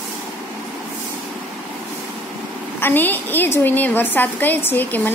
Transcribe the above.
અને એ જોઈને વરસાદ કહે છે કે મને